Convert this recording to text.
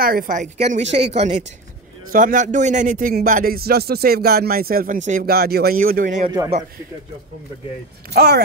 Clarify. Can we shake on it? So I'm not doing anything bad. It's just to safeguard myself and safeguard you, and you doing your job. I have ticket just from the gate. All right.